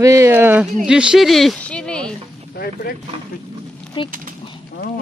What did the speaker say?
Du chili. Chili. พริก.